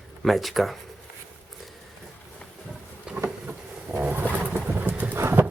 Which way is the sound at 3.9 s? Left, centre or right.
Right.